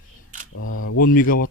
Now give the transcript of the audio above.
10 мегаватт.